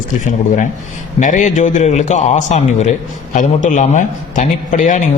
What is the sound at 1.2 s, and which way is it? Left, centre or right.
A man's voice, left.